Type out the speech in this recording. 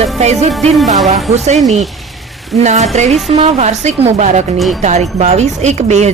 ફૈઝુદ્દીન બાવા હુસૈની ના 23મા વાર્ષિક મુબારકની તારીખ 22/1/2.